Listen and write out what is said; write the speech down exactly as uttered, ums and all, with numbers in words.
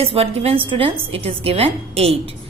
Is what given, students? It is given eight.